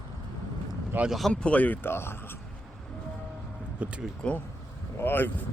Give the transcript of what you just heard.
아주 한 포가 여기 딱 버티고 있고. 아이고.